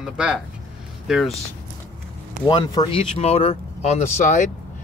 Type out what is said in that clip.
The back. There's one for each motor on the side.